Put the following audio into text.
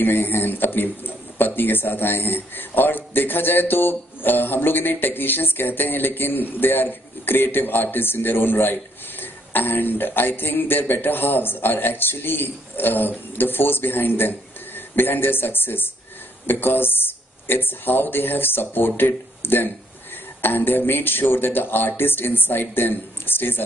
में हैं, अपनी पत्नी के साथ आए हैं। और देखा जाए तो हम लोग इन्हें टेक्नीशियंस कहते हैं, लेकिन they are creative artist in their own right, and I think their better halves are actually the force behind them, behind their success, because it's how they have supported them and they have made sure that the artist inside them stays.